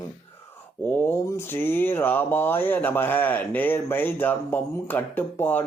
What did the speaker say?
ஓம் ஸ்ரீ ராமாய நமக. நேர்மை, தர்மம், கட்டுப்பாடு.